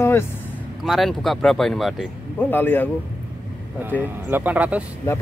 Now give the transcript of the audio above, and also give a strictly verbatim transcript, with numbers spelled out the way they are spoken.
Wis. Kemarin buka berapa ini, Pak Ade? Oh, lali aku. Tadi. delapan ratus.